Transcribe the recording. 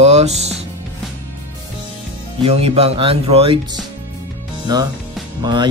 Yung ibang Androids, no? Mga